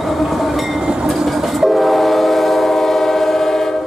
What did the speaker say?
(no speech)